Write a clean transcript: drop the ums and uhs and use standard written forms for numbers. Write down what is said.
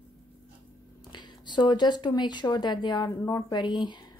So just to make sure that they are not very